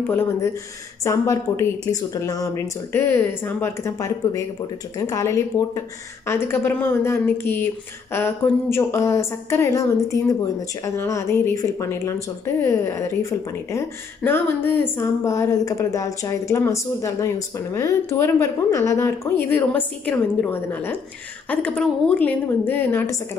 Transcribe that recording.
போல் வந்து சாம்பார் போட்டு இட்லி சுட்டுடலாம் அப்படின்னு சொல்லிட்டு சாம்பாருக்கு தான் பருப்பு வேக போட்டுட்ருக்கேன். காலையிலேயே போட்டேன். அதுக்கப்புறமா வந்து அன்றைக்கி கொஞ்சம் சர்க்கரையெல்லாம் வந்து தீர்ந்து போயிருந்துச்சு. அதனால் அதையும் ரீஃபில் பண்ணிடலான்னு சொல்லிட்டு அதை ரீஃபில் பண்ணிட்டேன். நான் வந்து சாம்பார், அதுக்கப்புறம் தால்ச்சா, இதுக்கெல்லாம் மசூர் தால் தான் யூஸ் பண்ணுவேன். துவரம் பருப்பும் நல்லா தான் இருக்கும். இது ரொம்ப சீக்கிரம் வெந்துடும். அதனால் அதுக்கப்புறம் ஊர்லேருந்து வந்து நாட்டு சர்க்கரை.